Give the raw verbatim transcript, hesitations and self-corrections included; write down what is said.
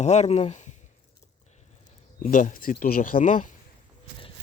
Гарна. Да, ці теж хана.